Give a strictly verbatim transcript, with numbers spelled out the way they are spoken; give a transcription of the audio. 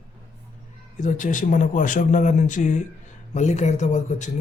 ఇది వచ్చేసి మనకు అశోక్ నగర్ నుంచి మళ్ళీ ఖైరతాబాద్కి వచ్చింది.